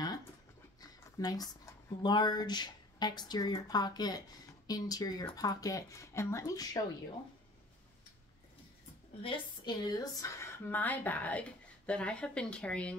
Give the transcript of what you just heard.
Nice large exterior pocket, interior pocket. And let me show you. This is my bag that I have been carrying.